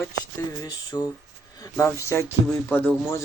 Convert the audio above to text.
Бачите, вийшов. На всякий випадок, може.